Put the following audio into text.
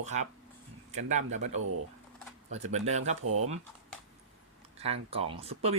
ครับ กันดั้มดับเบิลโอ ก็จะเหมือนเดิมครับผม ข้างกล่อง Super.